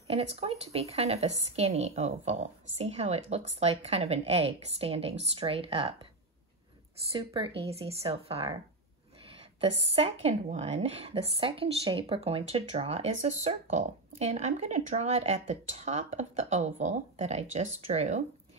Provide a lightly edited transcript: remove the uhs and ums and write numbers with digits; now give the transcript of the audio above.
And it's going to be kind of a skinny oval. See how it looks like kind of an egg standing straight up. Super easy so far. The second one, the second shape we're going to draw is a circle. And I'm going to draw it at the top of the oval that I just drew.